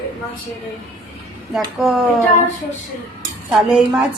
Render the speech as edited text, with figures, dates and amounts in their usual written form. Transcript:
দেখো, তাহলে এই মাছ।